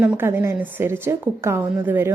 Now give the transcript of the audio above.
നമുക്കതിനനുസരിച്ച് കുക്കാവുന്നത് വരെ.